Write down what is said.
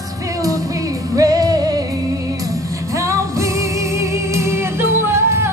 Filled with rain. I'll be the one.